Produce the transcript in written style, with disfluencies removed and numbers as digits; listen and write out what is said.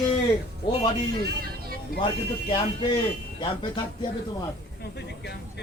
ও ভাবি, তোমার কিন্তু ক্যাম্পে ক্যাম্পে থাকতে হবে তোমার।